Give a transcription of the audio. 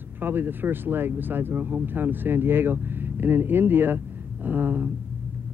Probably the first leg besides our hometown of San Diego. And in India,